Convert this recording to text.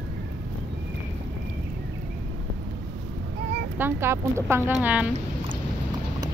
Tangkap untuk panggangan.